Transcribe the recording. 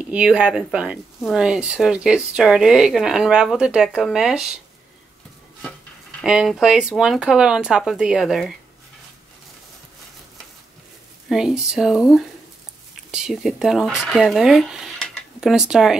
You having fun. Right, so to get started, you're going to unravel the Decomesh and place one color on top of the other. Alright, so to get that all together, I'm going to start